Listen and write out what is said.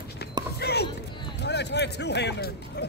Why did I try a two-hander?